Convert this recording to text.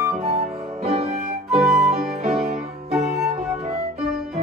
(no speech)